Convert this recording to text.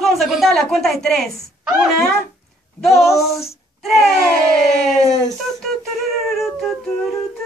Vamos a contar las cuentas de tres. Una, dos, tres.